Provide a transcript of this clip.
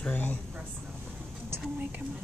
Don't wake him up.